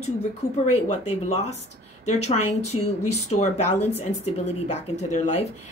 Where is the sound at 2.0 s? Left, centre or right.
Left.